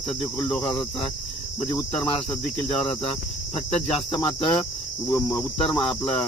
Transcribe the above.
देखील जोराचा, म्हणजे उत्तर महाराष्ट्रात देखील जोराचा, फक्त जास्त मात्र उत्तर आपलं.